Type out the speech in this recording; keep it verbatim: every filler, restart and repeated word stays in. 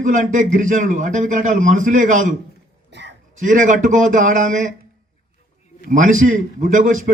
అంటే గిరిజనులు, అటవికులు అంటే వాళ్ళు మనుషులే కాదు. చీర కట్టుకోవద్దు ఆడామె, మనిషి బుడ్డగోసి.